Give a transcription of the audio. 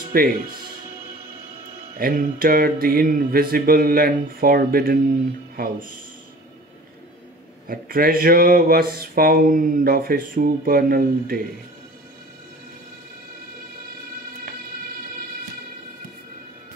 Space, entered the invisible and forbidden house. A treasure was found of a supernal day.